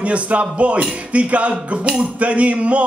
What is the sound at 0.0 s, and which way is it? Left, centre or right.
Music, right.